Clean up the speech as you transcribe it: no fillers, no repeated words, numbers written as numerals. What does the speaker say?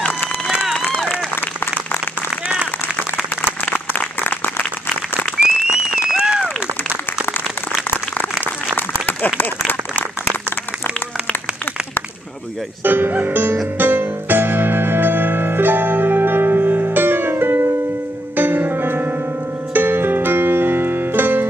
Probably ice.